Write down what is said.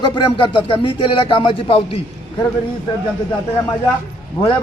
प्रेम करतात का मी केलेल्या कामाची पावती खरं तर ही सर जनतेच्या आता ह्या माझ्या भोळ्या.